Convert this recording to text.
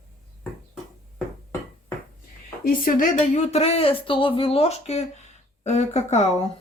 І сюди даю 3 столові ложки какао.